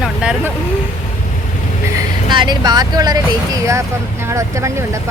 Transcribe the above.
ഉണ്ടായിരുന്നു. ആണെങ്കിൽ ബാക്കിയുള്ളവരെ വെയിറ്റ് ചെയ്യുക. അപ്പം ഞങ്ങളുടെ ഒറ്റ വണ്ടി ഉണ്ട്. അപ്പം.